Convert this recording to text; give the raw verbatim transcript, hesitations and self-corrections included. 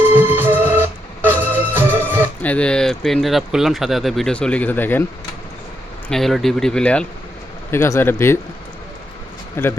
এই যে pen drive করলাম, সাথে সাথে ভিডিও চলে গেছে। দেখেন, এই হলো ডিভিডি প্লেয়ার, ঠিক আছে? এটা ভি এটা।